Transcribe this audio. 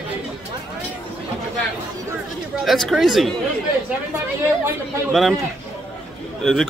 That's crazy. But I'm.